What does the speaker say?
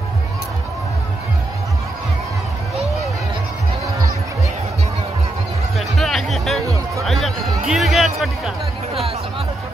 गिर गया छोटका।